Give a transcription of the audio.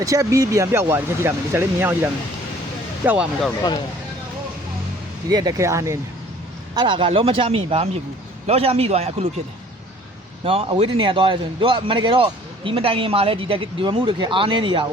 တစ်ချက်ပြီးပြန်ပျောက်သွားတယ်ချက်ကြည့်တာမယ်ဒီချက်လေးမြင်အောင်ကြည့်တာမယ်ပျောက်သွားမှာဟုတ်တယ်ဒီတဲ့တခဲအားနေနေအဲ့ဒါကလောမချမိဘာမှမဖြစ်ဘူး။လောချမိသွားရင်အခုလိုဖြစ်တယ်နော်အဝေးတနေရာသွားတယ်ဆိုရင်သူကမတကယ်တော့ဒီမတိုင်ခင်မှာလဲဒီရီမုတခဲအားနေနေတာ။